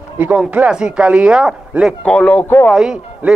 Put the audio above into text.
Y con clasicalidad le colocó ahí, le